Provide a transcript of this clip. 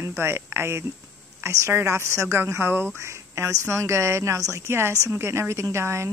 But I started off so gung-ho and I was feeling good and I was like, yes, I'm getting everything done.